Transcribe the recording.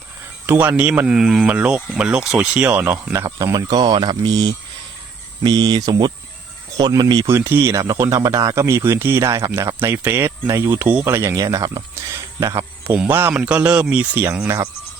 ทุกวันนี้มันโลกโซเชียลเนาะนะครับมันก็นะครับ มีสมมุติคนมันมีพื้นที่นะครับคนธรรมดาก็มีพื้นที่ได้ครับนะครับ ในเฟซใน YouTube อะไรอย่างเงี้ยนะครับเนาะ นะครับ ผมว่ามันก็เริ่มมีเสียงนะครับ